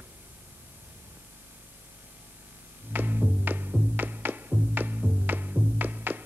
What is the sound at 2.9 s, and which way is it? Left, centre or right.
Music, right.